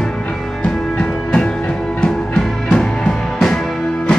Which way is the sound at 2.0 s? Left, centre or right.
Centre.